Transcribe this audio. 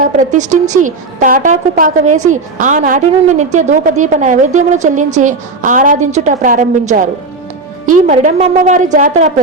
ప్రతిష్ఠించి తాటాకు పాక వేసి ఆనాటి నుండి నిత్య ధూపదీప నైవేద్యములు చెల్లించి ఆరాధించుట ప్రారంభించారు. ఈ మరిడమ్మ అమ్మవారి జాతర.